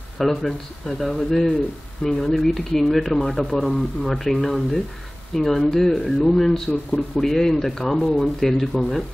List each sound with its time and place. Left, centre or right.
0.2 s speech: centre